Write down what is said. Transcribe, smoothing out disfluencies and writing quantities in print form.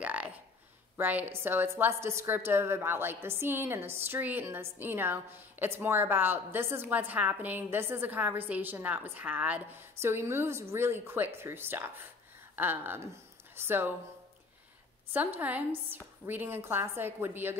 Guy, right? So it's less descriptive about like the scene and the street and this, you know, it's more about this is what's happening. This is a conversation that was had. So he moves really quick through stuff. So sometimes reading a classic would be a